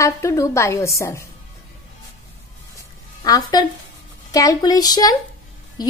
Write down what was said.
Have to do by yourself. After calculation,